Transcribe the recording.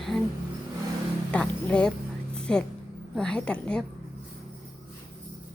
ตัดเล็บเสร็จมาให้ตัดเล็บ